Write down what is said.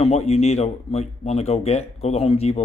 On what you need or might want to go get, go to Home Depot.